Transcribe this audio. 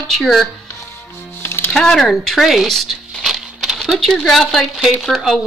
Your pattern traced, put your graphite paper away.